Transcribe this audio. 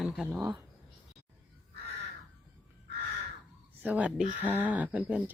ค่ะเนาะ สวัสดีค่ะเพื่อนๆ